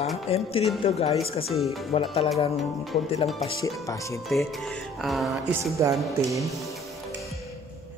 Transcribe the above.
Empty rin to guys kasi wala talagang konti lang pasyente, estudyante.